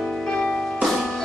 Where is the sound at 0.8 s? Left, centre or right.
Centre.